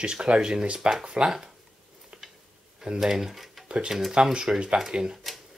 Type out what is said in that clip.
Just closing this back flap and then putting the thumb screws back in.